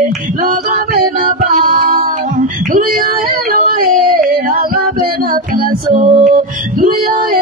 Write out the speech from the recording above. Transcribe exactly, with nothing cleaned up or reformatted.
Laga bɛna ban. Dunuya ye laban ye, laga bɛna taga so. Dunuya ye.